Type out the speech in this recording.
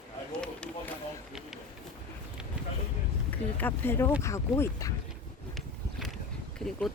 그 카페로 가고 있다. 그리고.